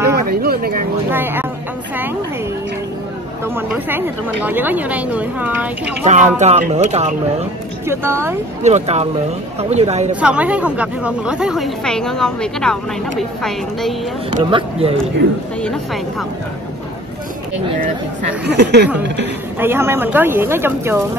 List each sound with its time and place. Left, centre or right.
0.1 s a sound: right
1.1 s speech: centre
3.4 s speech: centre
6.0 s speech: right
7.8 s speech: centre
8.6 s speech: centre
10.2 s speech: centre
14.3 s speech: centre
15.6 s speech: centre
18.5 s speech: right
19.6 s speech: centre